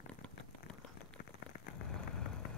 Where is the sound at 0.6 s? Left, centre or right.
Left.